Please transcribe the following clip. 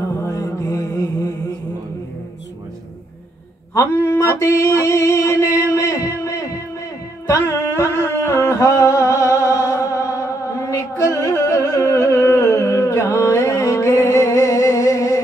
जाएंगे। हम मदीने में तन्हा निकल जाएंगे।